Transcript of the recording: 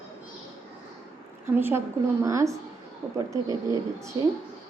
আমি সবগুলো মাছ উপর থেকে দিয়ে দিচ্ছি।